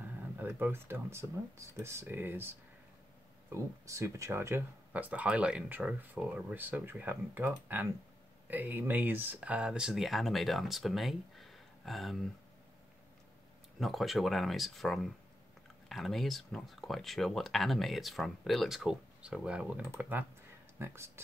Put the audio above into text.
And are they both dance emotes? This is, ooh, Supercharger. That's the highlight intro for Arissa, which we haven't got. And May's, this is the anime dance for May. Not quite sure what anime it's from. Animes? Not quite sure what anime it's from, but it looks cool. So we're going to equip that. Next.